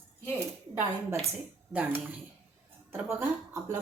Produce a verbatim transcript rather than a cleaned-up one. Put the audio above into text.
हे डाळिंबाचे दाणे आहे. तर बघा, आपला.